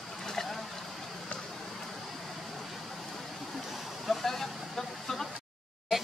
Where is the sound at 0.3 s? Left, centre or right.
Centre.